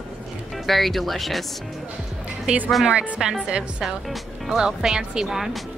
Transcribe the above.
Very delicious. These were more expensive, so a little fancy one.